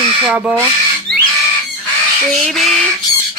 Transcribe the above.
In trouble. Baby.